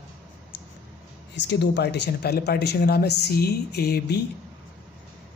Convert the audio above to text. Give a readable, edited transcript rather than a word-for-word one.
इसके दो पार्टीशन, पहले पार्टीशन का नाम है CAB।